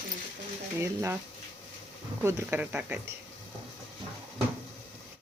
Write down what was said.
ಇಲ್ಲ, ಕೂದ್ರ ಕರೆಕ್ಟ್ ಆಕೈತಿ.